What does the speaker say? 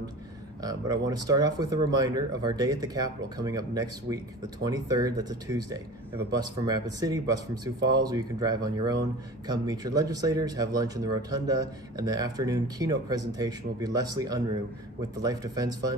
But I want to start off with a reminder of our day at the Capitol coming up next week, the 23rd, that's a Tuesday. I have a bus from Rapid City, bus from Sioux Falls, or you can drive on your own. Come meet your legislators, have lunch in the Rotunda, and the afternoon keynote presentation will be Leslie Unruh with the Life Defense Fund.